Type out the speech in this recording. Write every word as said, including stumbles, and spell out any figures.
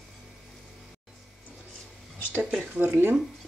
Ще прехвърлим.